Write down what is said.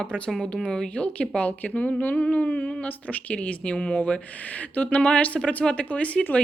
При цьому думаю, йолки-палки, ну, у нас трошки різні умови. Тут намагаєшся працювати, коли світло.